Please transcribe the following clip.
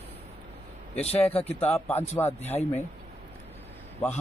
यशायाह का किताब 5वां अध्याय में वहां।